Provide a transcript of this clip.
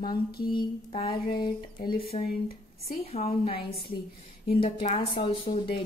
Monkey, parrot, elephant. See how nicely. In the class also they